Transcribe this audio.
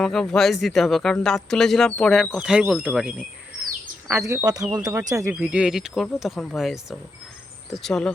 আমাকে ভয়েস দিতে হবে, কারণ দাঁত তুলেছিলাম, পরে আর কথাই বলতে পারিনি। আজকে কথা বলতে পারছি, আজকে ভিডিও এডিট করব, তখন ভয়েস দেবো। তো চলো।